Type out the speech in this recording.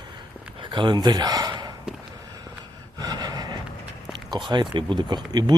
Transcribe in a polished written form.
Календаря. Кохайте і буде.